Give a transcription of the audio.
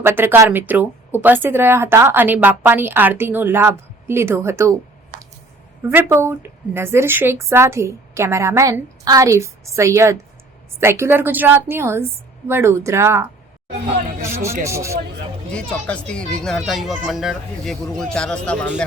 પત્રકાર મિત્રો ઉપસ્થિત રહ્યા હતા અને બાપ્પાની આરતીનો લાભ લીધો હતો. રિપોર્ટ નઝીર શેખ સાથે cameraman Arif Saiyed, secular Gujarat news, Vadodara. શું કહેશો? જી, ચોક્કસથી વિઘ્નહર્તા યુવક મંડળ, જે ગુરુકુલ ચાર રસ્તા, બોમ્બે.